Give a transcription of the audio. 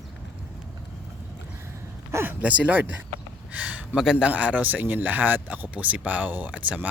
Bless you Lord. Magandang araw sa inyong lahat. Ako po si Pao at samahan